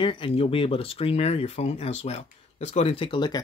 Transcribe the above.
And you'll be able to screen mirror your phone as well. Let's go ahead and take a look at